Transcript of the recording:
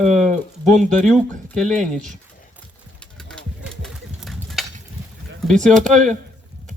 Бондарюк Келеніч. Бійці готові?